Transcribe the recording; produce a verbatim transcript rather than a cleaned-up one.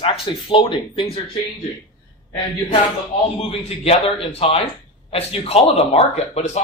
Actually floating. Things are changing. And you have them all moving together in time. And so you call it a market, but it's not.